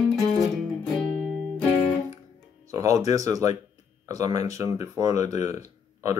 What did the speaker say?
So all this is like, as I mentioned before, like the other